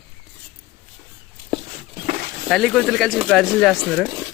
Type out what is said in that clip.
తల్లి కూతురు కలిసి ఇప్పుడు అరిసెలు చేస్తున్నారు.